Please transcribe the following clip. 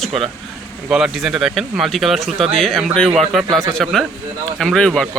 করা। গলার ডিজাইনটা দেখেন, মাল্টি কালার সুতা দিয়ে এমব্রয়ডারি ওয়ার্ক করা, প্লাস হচ্ছে আপনার এমব্রয়ডারি ওয়ার্ক।